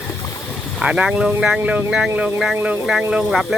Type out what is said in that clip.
นั่งลง นั่งลง นั่งลง นั่งลง นั่งลง หลับแล้ว